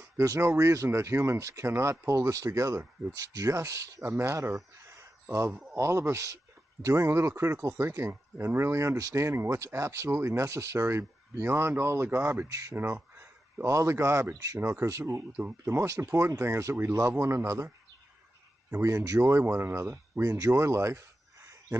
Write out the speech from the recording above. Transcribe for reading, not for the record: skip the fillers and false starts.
There's no reason that humans cannot pull this together. It's just a matter of all of us doing a little critical thinking and really understanding what's absolutely necessary beyond all the garbage, you know, all the garbage, you know, because the most important thing is that we love one another and we enjoy one another. We enjoy life. And